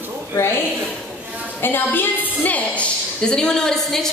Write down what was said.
Right? And now being snitch, does anyone know what a snitch